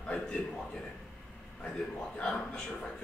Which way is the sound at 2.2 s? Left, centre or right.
Centre.